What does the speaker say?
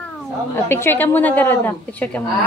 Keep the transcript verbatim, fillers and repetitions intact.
Ah, picture ka muna, Garod na. Picture ka muna.